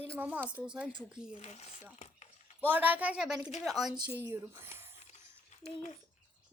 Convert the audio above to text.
Değilim ama hasta olsaydım çok iyi gelirdi şu an. Bu arada arkadaşlar, ben ikide bir aynı şeyi yiyorum. Ne yiyorsun?